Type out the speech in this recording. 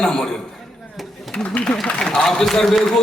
ನಮ್ಮವ್ರು ಇರ್ತಾರೆ. ಆಫೀಸರ್ ಬೇಕು.